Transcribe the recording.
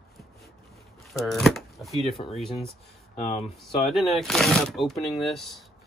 for a few different reasons. So I didn't actually end up opening this.